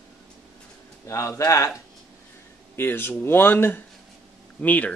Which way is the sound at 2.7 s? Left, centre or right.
Left.